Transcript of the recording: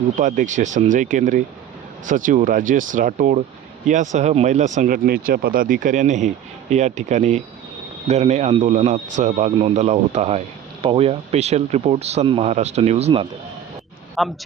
उपाध्यक्ष संजय केंद्रे, सचिव राजेश राठोड यासह महिला संघटनेच्या पदाधिकाऱ्यांनीही या ठिकाणी धरणे आंदोलनात सहभाग नोंदवला होता आहे. पाहूया special report, Sun Maharashtra news, Nanded. आमच्या.